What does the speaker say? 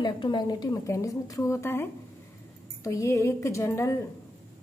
Electromagnetic mechanism through होता है। तो ये एक जनरल।